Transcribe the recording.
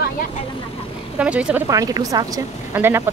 તમે જોઈ શકો છો પાણી કેટલું સાફ છે. અંદરના.